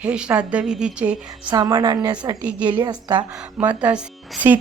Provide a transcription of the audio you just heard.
हे श्राद्धविधीचे सामान आणण्यासाठी गेले असता माता सीता.